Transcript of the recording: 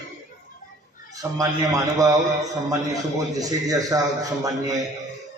सम्माननीय महानुभाव, सम्माननीय सुबोध जसेटिया साहब, सम्माननीय।